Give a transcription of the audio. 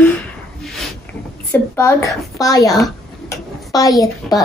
It's a bug fire. Fire bug.